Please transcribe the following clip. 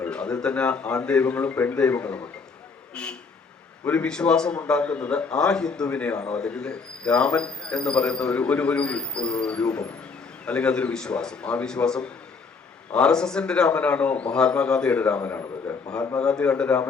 അതിൽ തന്നെ ആൺദൈവങ്ങളും പെൺദൈവങ്ങളുമുണ്ട്. ഒരു വിശ്വാസം ഉണ്ടാക്കുന്നത് ആ ഹിന്ദുവിനെയാണോ, അല്ലെങ്കിൽ രാമൻ എന്ന് പറയുന്ന ഒരു ഒരു ഒരു രൂപം, അല്ലെങ്കിൽ അതൊരു വിശ്വാസം, ആ വിശ്വാസം RSSന്റെ രാമനാണോ മഹാത്മാഗാന്ധിയുടെ രാമനാണോ? മഹാത്മാഗാന്ധി കണ്ട രാമൻ.